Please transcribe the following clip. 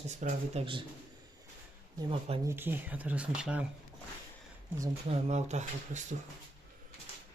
Sprawy, także nie ma paniki. A teraz myślałem, nie zamknąłem auta, po prostu.